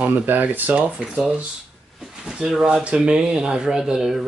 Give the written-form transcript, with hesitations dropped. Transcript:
On the bag itself, it did arrive to me, and I've read that it